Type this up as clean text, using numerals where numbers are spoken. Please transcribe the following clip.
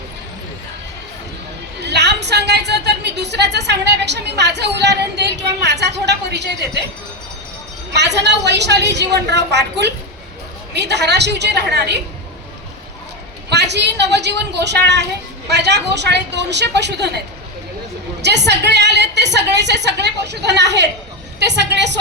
लांब सांगायचं तर मी दुसऱ्याचं सांगण्यापेक्षा मी माझं उदाहरण देईल किंवा माझा थोडा परिचय देते. माझं नाव वैशाली जीवनराव बारकुल. मी धाराशिवची राहणारी. माझी नवजीवन गोशाळा आहे. माझ्या गोशाळेत 200 पशुधन आहेत. जे सगळे आले ते सगळेचे सगळे पशुधन आहेत, ते सगळे.